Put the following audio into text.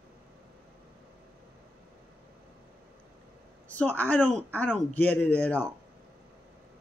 So I don't get it at all.